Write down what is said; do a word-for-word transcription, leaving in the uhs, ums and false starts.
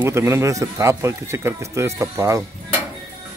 También a veces se tapa, hay que checar que esté destapado.